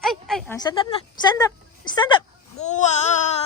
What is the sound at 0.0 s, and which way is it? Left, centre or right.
Speech, centre.